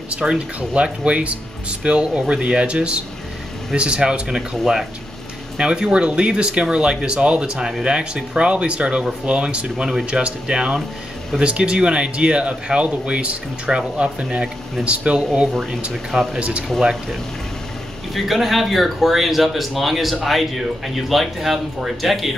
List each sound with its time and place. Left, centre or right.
0.2 s speech: centre
0.8 s speech: right
14.8 s speech: centre
16.3 s speech: right
18.1 s speech: centre